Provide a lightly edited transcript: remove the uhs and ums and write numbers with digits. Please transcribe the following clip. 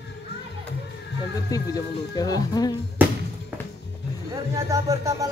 Yang tertipu jam lu. Ternyata bertambah.